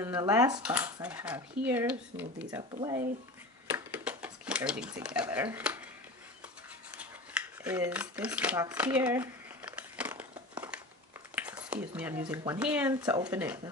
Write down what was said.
And the last box I have here, let's move these out the way. Let's keep everything together. Is this box here. Excuse me, I'm using one hand to open it.